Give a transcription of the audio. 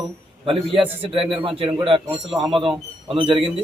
మళ్ళీ విఆర్సీసీ డ్రైన్ నిర్మాణం చేయడం కూడా కౌన్సిల్లో ఆమోదం పొందడం జరిగింది.